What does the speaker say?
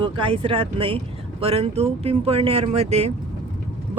काहीच राहत नाही, परंतु पिंपळनेरमध्ये.